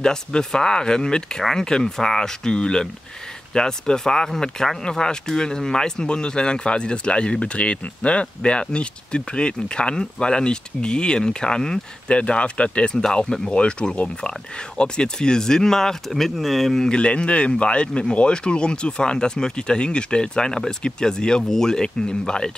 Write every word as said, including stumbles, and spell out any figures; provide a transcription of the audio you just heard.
Das Befahren mit Krankenfahrstühlen. Das Befahren mit Krankenfahrstühlen ist in den meisten Bundesländern quasi das gleiche wie Betreten. Ne? Wer nicht betreten kann, weil er nicht gehen kann, der darf stattdessen da auch mit dem Rollstuhl rumfahren. Ob es jetzt viel Sinn macht, mitten im Gelände, im Wald mit dem Rollstuhl rumzufahren, das möchte ich dahingestellt sein, aber es gibt ja sehr wohl Ecken im Wald.